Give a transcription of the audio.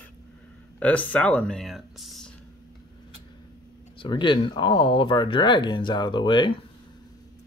A Salamence. So we're getting all of our dragons out of the way.